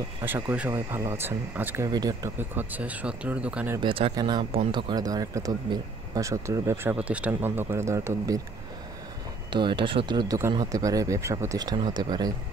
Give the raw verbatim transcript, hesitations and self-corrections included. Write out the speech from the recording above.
আশা করি সবাই ভালো আছেন। আজকের ভিডিওর টপিক হচ্ছে শত্রুর দোকানের বেচা কেনা বন্ধ করে দেওয়ার একটা তদবির বা শত্রুর ব্যবসা প্রতিষ্ঠান বন্ধ করে দেওয়ার তদবির। তো এটা শত্রুর দোকান হতে পারে, ব্যবসা প্রতিষ্ঠান হতে পারে।